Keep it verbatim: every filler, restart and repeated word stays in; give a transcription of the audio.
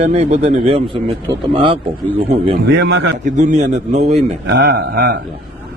નહીં, બધાને વેમ સમજ તો તમે હાકો, બીજું શું વેમ? વેમ આખા આખી દુનિયાને તો ન હોય ને. હા હા.